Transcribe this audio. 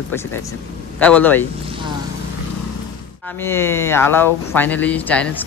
पैसे द्यायचे. काय बोलतो भाई? आम्ही आलो फायनली चायनीज.